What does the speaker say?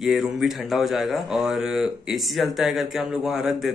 ये रूम भी ठंडा हो जाएगा। और एसी चलता है करके हम लोग वहाँ रख देते।